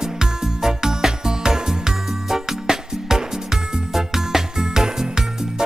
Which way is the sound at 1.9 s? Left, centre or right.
Centre.